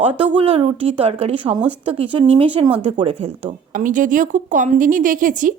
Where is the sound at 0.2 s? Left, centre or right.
Right.